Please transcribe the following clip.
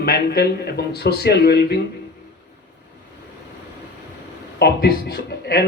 Mental এবং social wellbeing of this and.